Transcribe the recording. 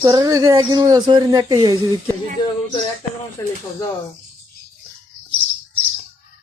তোর একদিন শরীর একটা ইয়ে হয়েছে, একটা সমস্যা হলে সব যাওয়া।